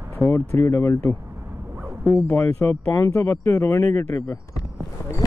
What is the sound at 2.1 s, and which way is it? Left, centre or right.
Speech, left.